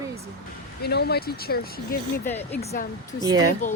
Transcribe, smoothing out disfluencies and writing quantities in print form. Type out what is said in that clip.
Crazy. You know, my teacher, she gave me the exam to stable.